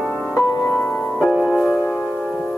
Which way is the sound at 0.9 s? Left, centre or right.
Centre.